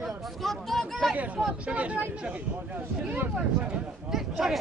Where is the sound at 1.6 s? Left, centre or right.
Right.